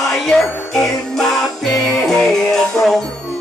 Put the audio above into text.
In my bedroom.